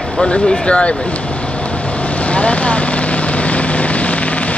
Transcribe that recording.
Wonder who's driving. I don't know.